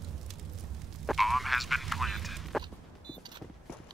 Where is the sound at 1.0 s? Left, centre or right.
Centre.